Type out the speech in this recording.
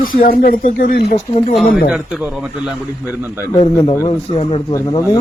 CRന്റെ അടുത്തൊക്കെ ഒരു ഇൻവെസ്റ്റ്മെന്റ് വന്നിട്ടുണ്ടോ? അതിന്റെ അടുത്ത് റോ മെറ്റീരിയൽ കൂടി വരുന്നുണ്ട്. വരുന്നുണ്ടോ? CRന്റെ അടുത്ത് വരുന്നുണ്ടോ? നിങ്ങൾ?